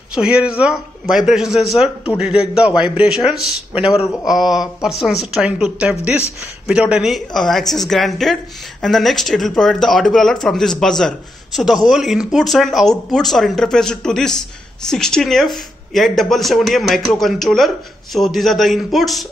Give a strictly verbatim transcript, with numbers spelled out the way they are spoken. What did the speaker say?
So here is the vibration sensor to detect the vibrations whenever uh, persons trying to theft this without any uh, access granted. And the next, it will provide the audible alert from this buzzer. So the whole inputs and outputs are interfaced to this sixteen F eight seven seven A microcontroller. So these are the inputs.